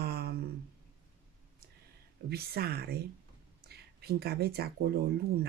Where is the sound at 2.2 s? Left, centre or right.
Right.